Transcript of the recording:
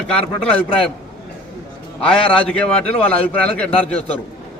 కార్పొరేటర్ల అభిప్రాయం, ఆయా రాజకీయ పార్టీలు వాళ్ళ అభిప్రాయాలకు ఎండార్ చేస్తారు.